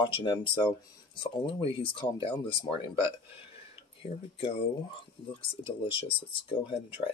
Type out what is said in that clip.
Watching him, so it's the only way he's calmed down this morning. But here we go. Looks delicious. Let's go ahead and try it.